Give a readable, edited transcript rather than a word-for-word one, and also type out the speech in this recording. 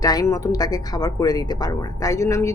Time মতন তাকে খাবার করে দিতে পারবো না। তাই জন্য আমি।